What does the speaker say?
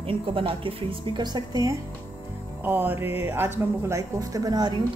इनको बना के फ्रीज़ भी कर सकते हैं। और आज मैं मुगलाई कोफ्ते बना रही हूँ।